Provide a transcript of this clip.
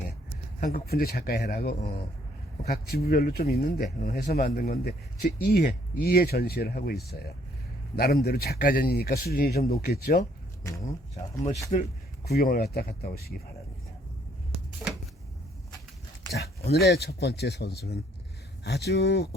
한국분재 작가회라고 각 지부별로 좀 있는데 해서 만든 건데 제 2회 전시회를 하고 있어요. 나름대로 작가전이니까 수준이 좀 높겠죠. 자, 한 번씩들 구경을 갔다 오시기 바랍니다. 자, 오늘의 첫 번째 선수는 아주